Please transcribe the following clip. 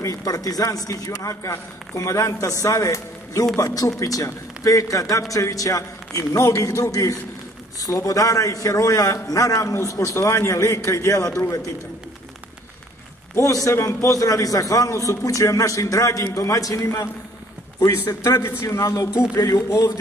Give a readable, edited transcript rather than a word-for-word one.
Partizanskih junaka, komandanta Save, Ljuba Čupića, Peka Dapčevića i mnogih drugih slobodara i heroja, naravno uz poštovanje lika i djela druga Tita. Poseban pozdrav i zahvalnost upućujem našim dragim domaćinima koji se tradicionalno okupljaju ovdje.